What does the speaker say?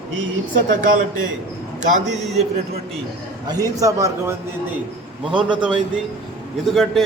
ఈ హింస తగ్గాలంటే గాంధీజీ చెప్పినటువంటి అహింసా మార్గం అనేది మహోన్నతమైంది. ఎందుకంటే.